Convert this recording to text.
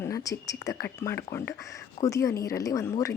ಚಿಕ್ಕ ಚಿಕ್ಕದಾಗಿ ಕಟ್ ಮಾಡಿಕೊಂಡು ಕುದಿಯೋ ನೀರಲ್ಲಿ ಒಂದು 3.